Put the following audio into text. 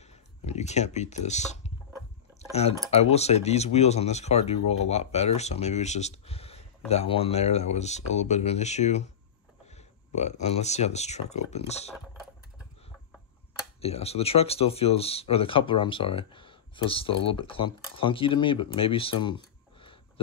I mean, you can't beat this. And I will say these wheels on this car do roll a lot better, so maybe it was just that one there that was a little bit of an issue. But let's see how this truck opens. Yeah, so the truck still feels, or the coupler, I'm sorry, feels still a little bit clunky to me, but maybe some.